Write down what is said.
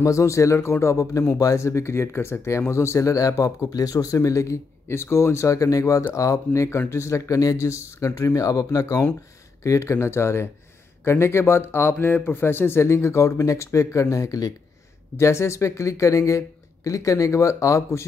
Amazon seller account आप अपने mobile से भी क्रिएट कर सकते हैं। Amazon seller app आपको प्ले स्टोर से मिलेगी। इसको इंस्टॉल करने के बाद आपने कंट्री सेलेक्ट करनी है जिस कंट्री में आप अपना अकाउंट क्रिएट करना चाह रहे हैं। करने के बाद आपने professional selling account में नेक्स्ट पे करना है क्लिक। जैसे इस पर क्लिक करेंगे, क्लिक करने के बाद आप कोशिश।